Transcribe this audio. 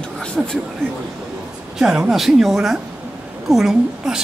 La stazione c'era una signora con un